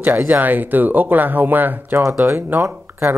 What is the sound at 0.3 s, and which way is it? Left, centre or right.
A man's voice, right.